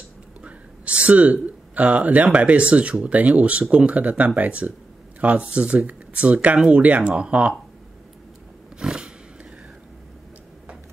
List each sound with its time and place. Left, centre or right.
0.4 s speech: right
8.7 s roaring cats: centre